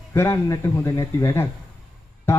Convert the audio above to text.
කරන්නට හොඳ නැති වැඩක්.